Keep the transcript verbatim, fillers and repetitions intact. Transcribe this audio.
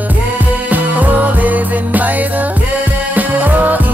Oh, living by the oh.